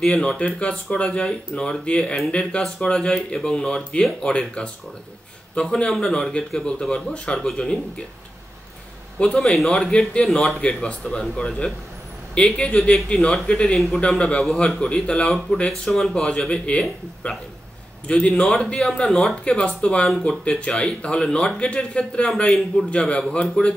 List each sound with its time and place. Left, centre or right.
0.1 s speech: centre
9.2 s speech: centre
18.2 s a man's voice: centre